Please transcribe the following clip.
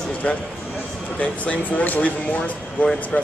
You scratch? Okay, same force or even more. Go ahead and scratch.